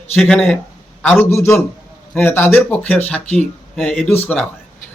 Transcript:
সেখানে আরও দুজন তাদের পক্ষের সাক্ষী এডিউস করা হয়।